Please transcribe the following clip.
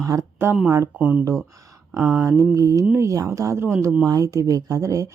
ಅರ್ಥ ಮಾಡಿಕೊಂಡು ನಿಮಗೆ ಇನ್ನೂ ಯಾವುದಾದ್ರೂ ಒಂದು ಮಾಹಿತಿ ಬೇಕಾದರೆ.